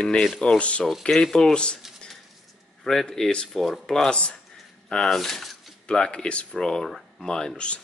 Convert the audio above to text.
Need also cables. Red is for plus and black is for minus.